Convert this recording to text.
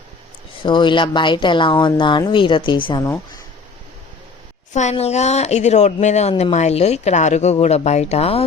So ఇలా బయట ఎలా ఉందా అని వీడియో తీశాను. ఫైనల్గా ఇది రోడ్ మీద ఉంది మా ఇల్లు. ఇక్కడ అరుగు కూడా బయట.